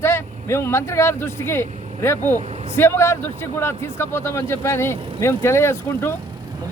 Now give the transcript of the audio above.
మేము మంత్రి గారి దృష్టికి, రేపు సీఎం గారి దృష్టికి కూడా తీసుకుపోతామని చెప్పని మేము తెలియజేసుకుంటూ.